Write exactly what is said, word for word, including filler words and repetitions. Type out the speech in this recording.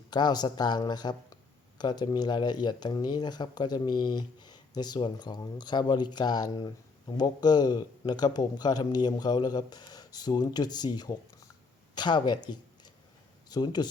เก้า สตางค์นะครับ ก็จะมีรายละเอียดตรงนี้นะครับ ก็จะมีในส่วนของค่าบริการของโบรกเกอร์นะครับผมค่าธรรมเนียมเขาแล้วครับ ศูนย์จุดสี่หก ค่า VAT อีก ศูนย์จุด